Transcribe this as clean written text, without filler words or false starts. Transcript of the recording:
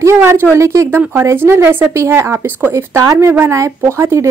काठियावाड़ झोले की एकदम ओरिजिनल रेसिपी है, आप इसको इफ्तार में बनाएं, बहुत ही।